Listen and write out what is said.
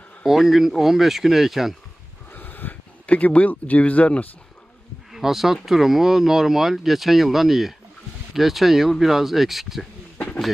10 gün 15 güneyken. Peki bu yıl cevizler nasıl? Hasat durumu normal, geçen yıldan iyi. Geçen yıl biraz eksikti.